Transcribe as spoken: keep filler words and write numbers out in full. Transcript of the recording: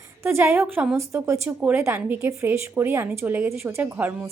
তো যাই হোক, সমস্ত কিছু করে তানভিকে ফ্রেশ করি আমি চলে গেছি সোজা ঘর।